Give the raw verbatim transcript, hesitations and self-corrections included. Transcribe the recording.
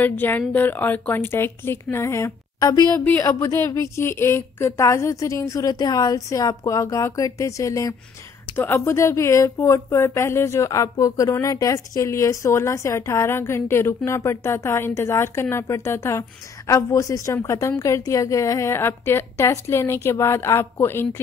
Gender और contact लिखना है। अभी अभी अबू धाबी की एक ताज़ा तरीन सूरत हाल से आपको आगाह करते चलें तो Abu Dhabi airport पर पहले जो आपको कोरोना टेस्ट के लिए सोलह से अठारह घंटे रुकना पड़ता था, इंतज़ार करना पड़ता था, अब वो सिस्टम ख़त्म कर दिया गया है। अब टेस्ट लेने के बाद आपको एंट्री।